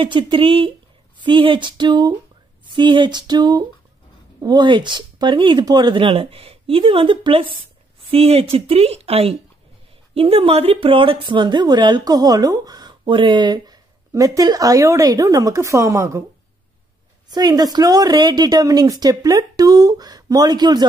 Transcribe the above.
CH3 CH2 CH2 OH பாருங்க, இது போடுறதுனால இது வந்து பிளஸ் CH3I. இந்த மாதிரி ப்ராடக்ட்ஸ் வந்து ஒரு ஆல்கஹாலும் ஒரு மெத்தில் அயோடைடும் நமக்கு ஃபார்ம் ஆகும். ஸோ இந்த slow rate determining ஸ்டெப்ல 2 மாலிக்யூல்ஸ்.